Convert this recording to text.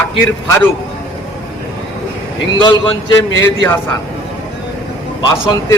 Zakir Faruk, হিঙ্গলগঞ্জে Mehedi Hasan, Basanti.